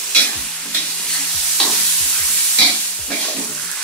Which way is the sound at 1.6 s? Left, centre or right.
Centre.